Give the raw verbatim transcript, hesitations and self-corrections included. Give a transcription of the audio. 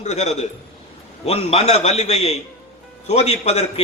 தோன்றுகிறது. உன் மன வலிமையை சோதிப்பதற்கு.